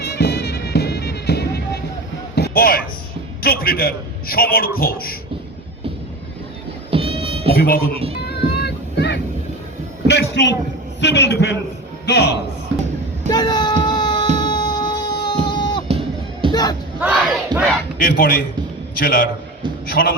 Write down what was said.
Boys troop leader Samar Ghosh. অভিবাদন। Next troop, civil defence girls. এরপরে জেলার স্বনাম।